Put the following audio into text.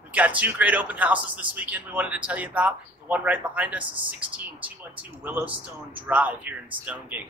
We've got two great open houses this weekend we wanted to tell you about. The one right behind us is 16212 Willowstone Drive here in Stonegate.